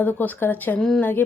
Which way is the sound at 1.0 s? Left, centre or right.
Left.